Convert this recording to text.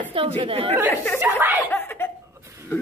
Over there. Shut!